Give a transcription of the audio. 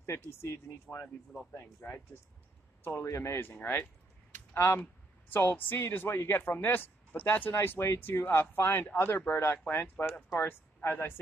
50 seeds in each one of these little things, right? Just totally amazing, right? So seed is what you get from this, but that's a nice way to find other burdock plants. But of course, as I